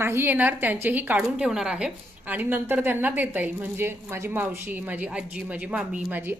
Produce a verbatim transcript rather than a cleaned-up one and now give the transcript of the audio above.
नाही येणार त्यांचेही काढून ठेवणार आहे आणि नंतर त्यांना देता येईल. म्हणजे माझी मावशी, माझी आजी, माझी मामी, माझी.